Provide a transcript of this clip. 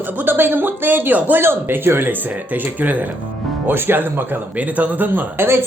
Bu da beni mutlu ediyor. Buyurun. Peki öyleyse teşekkür ederim. Hoş geldin bakalım. Beni tanıdın mı? Evet.